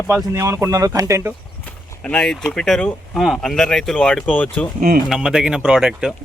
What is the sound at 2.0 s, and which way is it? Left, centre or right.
Speech, centre.